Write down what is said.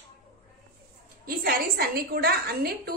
ఈ శారీస్ అన్ని కూడా అన్ని 2